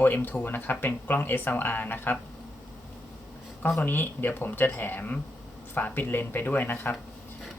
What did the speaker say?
OM2 นะครับ เป็นกล้อง SLR นะครับ กล้องตัวนี้เดี๋ยวผมจะแถมฝาปิดเลนส์ไปด้วยนะครับ